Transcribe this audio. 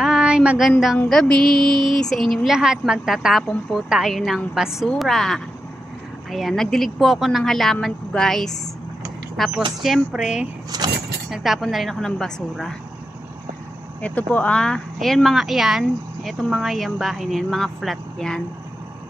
Ay, magandang gabi sa inyong lahat. Magtatapon po tayo ng basura. Ayan, nagdilig po ako ng halaman ko, guys. Tapos, syempre, nagtapon na rin ako ng basura. Ito po, ah. Ayan, mga ayan. Itong mga yan bahay na yan, mga flat yan.